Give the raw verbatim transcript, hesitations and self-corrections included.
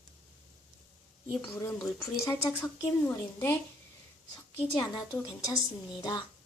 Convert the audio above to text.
이 물은 물풀이 살짝 섞인 물인데 섞이지 않아도 괜찮습니다.